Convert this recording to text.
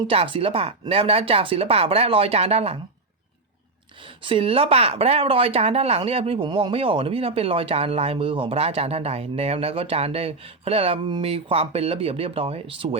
จากศิลปะแนวนะจากศิลปะและรอยจานด้านหลัง ศิลปะและรอยจานด้านหลังเนี่ยพี่ผมมองไม่ออกนะพี่นะเป็นรอยจานลายมือของพระอาจารย์ท่านใดแนวนะก็จานได้เขาเรียกอะไรมีความเป็นระเบียบเรียบร้อยสวย